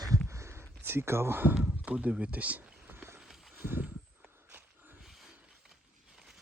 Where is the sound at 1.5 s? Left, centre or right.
Centre; by 3.1 s right.